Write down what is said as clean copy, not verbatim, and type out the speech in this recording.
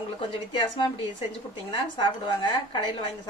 உங்களுக்கு கொஞ்சம் வித்தியாசமாக இப்படி செஞ்சு கொடுத்தீங்கன்னா சாப்பிடுவாங்க. கடையில் வாங்கி.